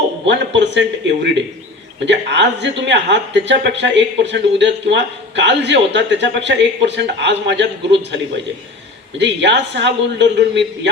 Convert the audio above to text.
1% every day. म्हणजे आज जे तुम्ही आहात त्याच्यापेक्षा 1% उद्या किंवा काल जे होता त्याच्यापेक्षा 1% आज माझ्यात ग्रोथ झाली पाहिजे. म्हणजे या सहा गोल्डन रूल मी या.